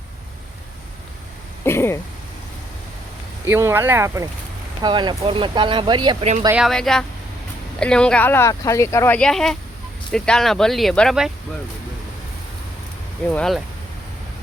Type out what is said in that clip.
એવું હાલે. આપણે ખાવાના પોરમાં તાલા ભરીએ. પ્રેમભાઈ આવે ગા એટલે હું કે હાલો, આ ખાલી કરવા ગયા હે તે તાલા ભરી લઈએ, બરાબર? બરોબર. એવું હાલે.